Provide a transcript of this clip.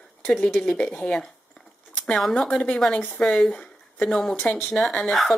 twiddly diddly bit here. Now I'm not going to be running through the normal tensioner and then